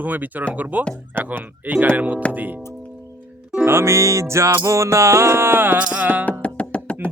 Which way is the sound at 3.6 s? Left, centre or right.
Right.